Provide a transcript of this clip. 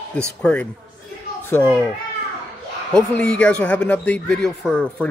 this aquarium. So hopefully you guys will have an update video for